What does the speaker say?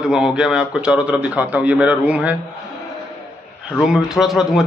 धुआं हो गया। मैं आपको चारों तरफ दिखाता हूँ। ये मेरा रूम है, रूम में भी थोड़ा थोड़ा धुआं।